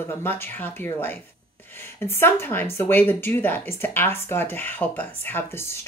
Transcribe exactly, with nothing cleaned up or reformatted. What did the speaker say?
Live a much happier life. And sometimes the way to do that is to ask God to help us have the strength.